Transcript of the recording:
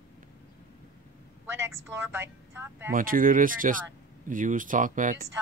Once you do this, just use TalkBack.